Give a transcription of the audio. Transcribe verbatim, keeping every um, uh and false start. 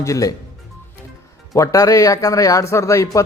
ಜಿಲ್ಲೆ. ಒಟ್ಟಾರೆ ಯಾಕಂದ್ರೆ ಎರಡು ಸಾವಿರದ ಇಪ್ಪತ್ತು.